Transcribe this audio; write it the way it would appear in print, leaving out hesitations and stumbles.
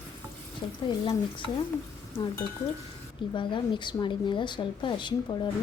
ಸ್ವಲ್ಪ ಎಲ್ಲ ಮಿಕ್ಸ್ ಮಾಡಬೇಕು. ಇವಾಗ ಮಿಕ್ಸ್ ಮಾಡಿದ್ಮ್ಯಾಗ ಸ್ವಲ್ಪ ಅರ್ಶಿನ ಪೌಡರ್ನು.